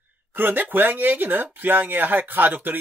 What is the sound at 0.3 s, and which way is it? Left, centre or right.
Speech, right.